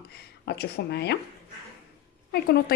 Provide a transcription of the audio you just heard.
غتشوفوا معايا غيكونوا.